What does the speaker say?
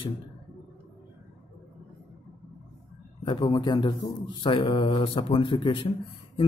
Lipoma के अंदर तो saponification.